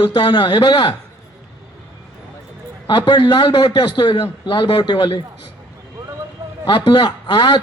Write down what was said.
बोलताना हे बघा, आपण लाल बावटे असतोय ना, लाल बावटेवाले, आपला आत.